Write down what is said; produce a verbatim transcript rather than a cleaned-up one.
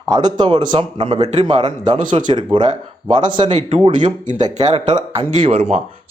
அடுத்த வருஷம் நம்ம வெற்றிமாறன் தனுஷ் வச்சு எடுக்க போகிற வடசென்னை டூலையும் இந்த கேரக்டர் அங்கேயும் வருமா.